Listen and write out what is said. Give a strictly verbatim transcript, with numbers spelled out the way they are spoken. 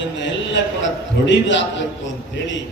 ಎಲ್ಲ ಕೂಡ ತೊಡಿದಾಕಬೇಕು ಅಂತೇಳಿ.